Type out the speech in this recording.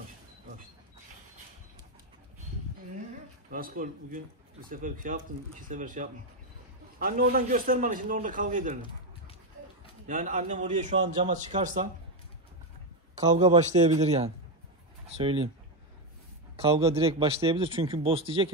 Bak işte. Raskol bugün bir sefer şey yaptın, iki sefer şey yapma. Anne oradan gösterme, şimdi orada kavga ederler. Yani annem oraya şu an cama çıkarsa kavga başlayabilir yani. Söyleyeyim. Kavga direkt başlayabilir çünkü boss diyecek ki.